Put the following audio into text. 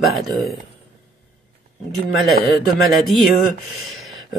maladie.